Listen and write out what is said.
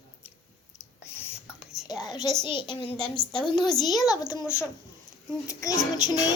Я вже свій M&M's давно з'їла, тому що він такий смачний.